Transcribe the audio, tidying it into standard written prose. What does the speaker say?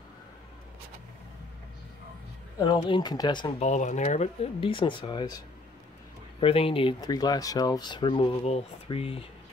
An old incandescent bulb on there, but a decent size. Everything you need, 3 glass shelves, removable, 3